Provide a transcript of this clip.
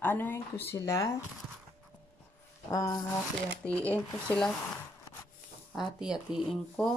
Anuhin ko sila. Hati-hatiin ko sila. Hati-hatiin ko.